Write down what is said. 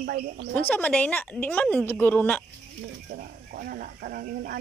Unsa man day na? Di man siguro na. Kuan na kanang ingon.